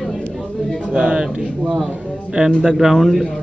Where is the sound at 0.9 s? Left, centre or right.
Right.